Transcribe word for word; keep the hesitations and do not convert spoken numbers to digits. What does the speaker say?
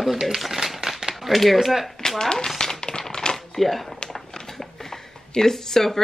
About this? Right here. Was that glass? Yeah. You just so first.